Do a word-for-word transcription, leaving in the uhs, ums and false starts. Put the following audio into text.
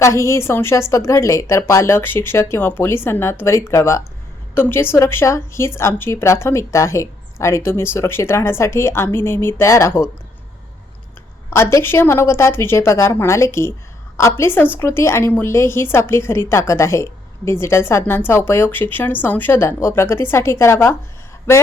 काहीही संशयास्पद घडले तर पालक, शिक्षक किंवा पोलिसांना त्वरित कळवा. तुमची सुरक्षा हीच आमची प्राथमिकता आहे आणि तुम्ही सुरक्षित राहण्यासाठी आम्ही नेहमी तयार आहोत. अध्यक्षीय मनोगतात विजय पगार म्हणाले की, आपली संस्कृती आणि मूल्ये हीच आपली खरी ताकद आहे. डिजिटल साधनांचा उपयोग शिक्षण, संशोधन व प्रगतीसाठी करावा. वेळ.